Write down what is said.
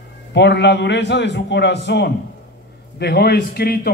Por la dureza de su corazón, dejó escrito.